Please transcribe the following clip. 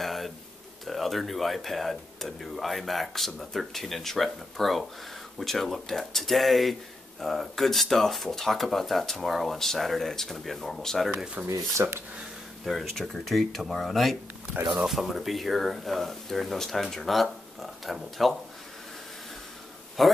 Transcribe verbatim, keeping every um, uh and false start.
The other new iPad, the new iMacs, and the thirteen inch Retina Pro, which I looked at today. Uh, good stuff. We'll talk about that tomorrow on Saturday. It's gonna be a normal Saturday for me, except there is trick or treat tomorrow night. I don't know if I'm gonna be here, uh, during those times or not. Uh, time will tell. All right.